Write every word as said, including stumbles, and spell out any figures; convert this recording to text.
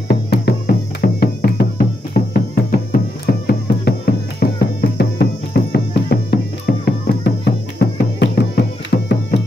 (no speech)